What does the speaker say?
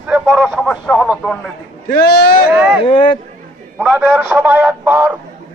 বড় সমস্যা হলো দুর্নীতি। ওনাদের সবাই একবার।